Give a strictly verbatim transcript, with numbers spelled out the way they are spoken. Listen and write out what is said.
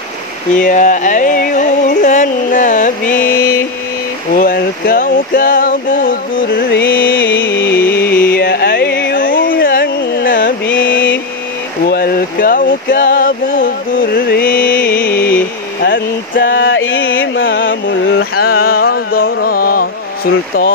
Ya ayyuhan nabi wal kawkabu durri, ya ayyuhan nabi wal kawkabu durri, anta imamul hadara sultan.